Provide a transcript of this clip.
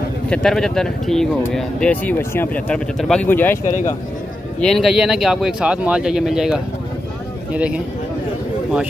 75 75, ठीक हो गया। देसी बच्चियाँ 75 75, बाकी गुंजाइश करेगा। ये इनका ये है ना कि आपको एक साथ माल चाहिए मिल जाएगा। ये देखें।